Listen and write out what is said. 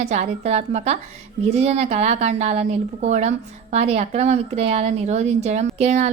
చారిత్రాత్మక గిరిజన కళాఖండాలను నిలుపుకోవడం, వారి అక్రమ విక్రయాలను నిరోధించడం. కిరణాలు.